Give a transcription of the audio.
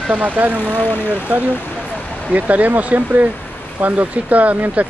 Estamos acá en un nuevo aniversario y estaremos siempre cuando exista, mientras